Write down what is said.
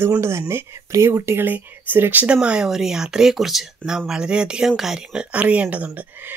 അതുകൊണ്ട് തന്നെ പ്രിയ കുട്ടികളെ, സുരക്ഷിതമായ ഒരു യാത്രയെക്കുറിച്ച് നാം വളരെയധികം കാര്യങ്ങൾ അറിയേണ്ടതുണ്ട്.